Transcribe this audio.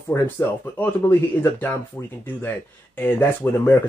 for himself. But ultimately, he ends up dying before he can do that. And that's when America